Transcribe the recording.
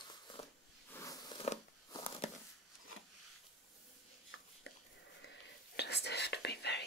Just have to be very